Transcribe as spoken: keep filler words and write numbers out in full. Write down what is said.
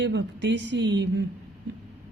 भक्तीसी.